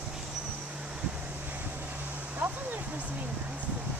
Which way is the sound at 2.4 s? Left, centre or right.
Right.